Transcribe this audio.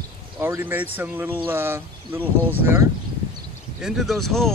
Already made some little holes there. Into those holes.